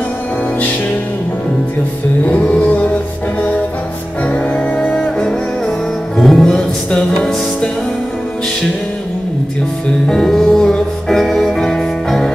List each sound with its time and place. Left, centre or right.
2.2 s music: centre
10.0 s music: centre